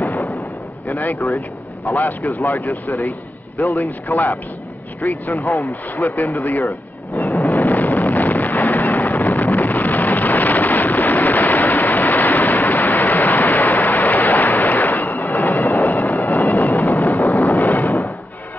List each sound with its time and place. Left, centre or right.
0.8 s speech: left
4.1 s speech: left
5.0 s speech: left
5.6 s speech: left
6.1 s speech: left
7.4 s wind noise: left
15.3 s a sound: left
15.9 s a sound: left
16.3 s music: left
16.9 s a sound: left